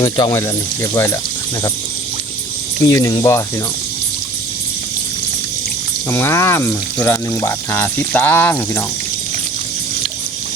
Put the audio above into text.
จองไว้แล้วนี่เรียบร้อยแล้วนะครับ มีอยู่หนึ่งบ่อพี่น้อง งามๆตัวละ1 บาท 50 ตังค์พี่น้อง